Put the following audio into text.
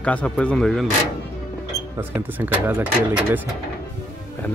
Casa pues donde viven las gentes encargadas de aquí de la iglesia. Vean.